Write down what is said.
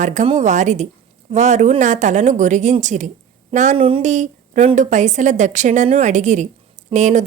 మార్గము వారిది. వారు నా తలను గొరిగించిరి. నా నుండి 2 పైసల దక్షిణను అడిగిరి. నేను.